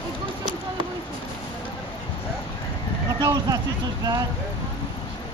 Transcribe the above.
Mateusz, zaczniesz coś grać?